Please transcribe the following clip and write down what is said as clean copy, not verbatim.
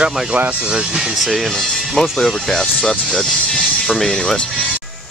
Got my glasses, as you can see, and it's mostly overcast, so that's good for me anyways.